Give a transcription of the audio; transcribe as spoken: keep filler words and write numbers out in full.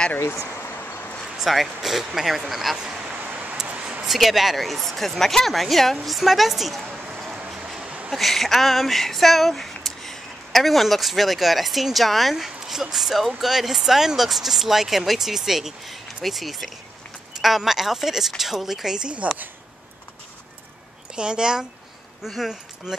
Batteries. Sorry, my hair is in my mouth. To get batteries, because my camera, you know, it's my bestie. Okay, um, so everyone looks really good. I seen John. He looks so good. His son looks just like him. Wait till you see. Wait till you see. Um, my outfit is totally crazy. Look. Pan down. Mm-hmm. I'm